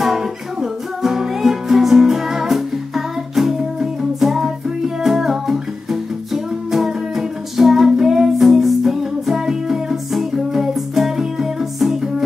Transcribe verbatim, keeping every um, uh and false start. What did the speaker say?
I become a lonely prisoner. I'd kill, even die for you. You never even tried resisting. Dirty little secrets, dirty little secrets.